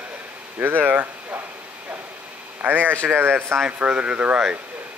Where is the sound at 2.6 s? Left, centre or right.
Right.